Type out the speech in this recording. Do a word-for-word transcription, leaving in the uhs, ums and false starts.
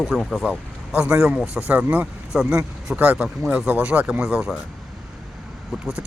Йому казав, ознайомився, все одно, все одно шукаю там, кому я заважаю, кому я заважаю. От, от.